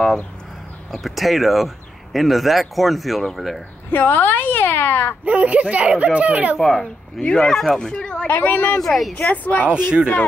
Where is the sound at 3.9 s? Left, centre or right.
Left.